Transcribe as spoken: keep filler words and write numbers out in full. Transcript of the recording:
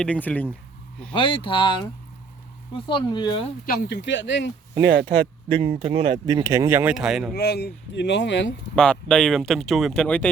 ดึงสลิง เฮ้ยทางกูส้นเวียจังจึงเตี้ยเด้ง เนี่ยถ้าดึงทางนู้นอ่ะดินแข็งยังไม่ไถเนาะ เรื่องอีโน่แมน บาทได้แบบเต็มจูแบบเต็มโอ้ยเต.